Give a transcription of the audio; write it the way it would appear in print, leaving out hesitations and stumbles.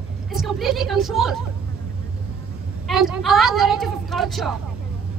Is completely controlled. And our narrative of culture.